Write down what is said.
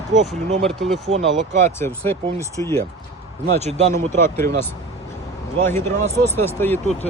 Профілю, номер телефона, локація, все повністю є. Значить, в даному тракторі у нас два гідронасоси стоїть тут.